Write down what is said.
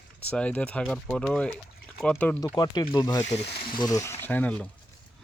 চাহিদা থাকার পরেও কটির দুধ হয় তোর গরুর সাইনালো?